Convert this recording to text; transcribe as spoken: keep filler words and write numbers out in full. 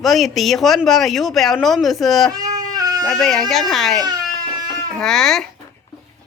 เบิ่งอีตีคนเบิ่งอายุไปเอานมซื่อๆมันไปอย่างจังไห้ ฮะ